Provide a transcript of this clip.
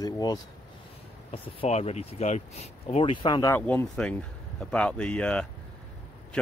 It was. That's the fire ready to go. I've already found out one thing about the.